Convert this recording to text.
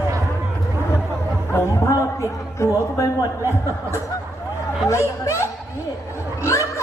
ผมเผ้าติดหัวกูไปหมดแล้ว อะไรกันนี่